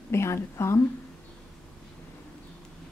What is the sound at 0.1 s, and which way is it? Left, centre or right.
Speech, left.